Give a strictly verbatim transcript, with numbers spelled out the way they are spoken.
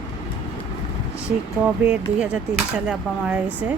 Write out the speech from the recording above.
সে কবে দুই হাজার তিন সালে আব্বা মারা গেছে।